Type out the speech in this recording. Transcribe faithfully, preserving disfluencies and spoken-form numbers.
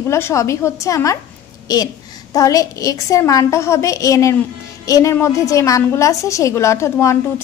এগুলো সবই হচ্ছে আমার এন। তাহলে এক্স এর মানটা হবে এন এর এন এর মধ্যে যে মানগুলো আছে সেগুলো, অর্থাৎ ওয়ান টু।